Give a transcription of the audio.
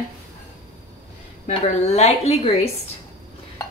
Remember, lightly greased.